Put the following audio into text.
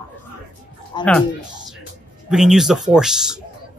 Huh. We can use the force.